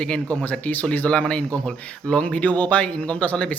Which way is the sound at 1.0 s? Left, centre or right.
Left.